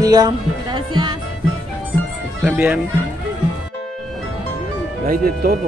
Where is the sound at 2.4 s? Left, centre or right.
Centre.